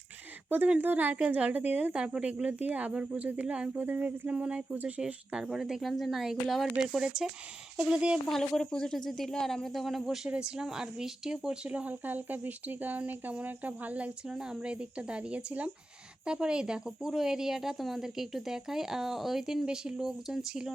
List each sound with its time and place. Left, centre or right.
0.8 s speech: right
1.9 s speech: centre
3.8 s speech: right; by 5.5 s centre
5.5 s speech: centre
8.3 s speech: centre
10.2 s speech: right
11.7 s speech: right
14.3 s speech: centre